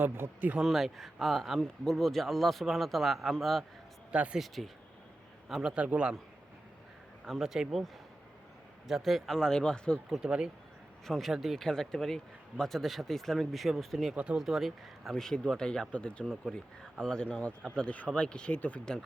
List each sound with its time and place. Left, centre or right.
0.2 s speech: right
0.6 s speech: centre
4.1 s a man's voice: right
4.4 s a man's voice: centre
5.7 s a man's voice: right
7.3 s speech: centre
8.9 s speech: centre
10.2 s speech: centre
11.0 s speech: centre
11.5 s speech: centre
15.1 s speech: centre
17.7 s speech: left